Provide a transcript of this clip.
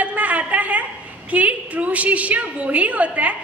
में आता है कि ट्रू शिष्य वो ही होता है।